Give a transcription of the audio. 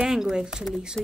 Django actually. So